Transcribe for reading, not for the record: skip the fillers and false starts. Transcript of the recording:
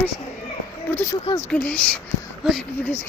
Burada çok az güneş var gibi gözüküyor.